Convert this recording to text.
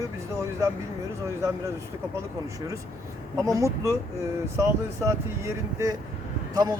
Biz de o yüzden bilmiyoruz. O yüzden biraz üstü kapalı konuşuyoruz. Ama mutlu, sağlığı saati yerinde tam.